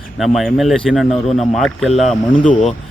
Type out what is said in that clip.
ನಮ್ಮ MLA ಸೀನಣ್ಣವರು ನಮ್ಮ ಮಾತಿಗೆಲ್ಲ ಮಣಿದು.